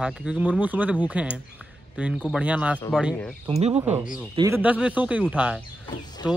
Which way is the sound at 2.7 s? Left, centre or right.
Centre.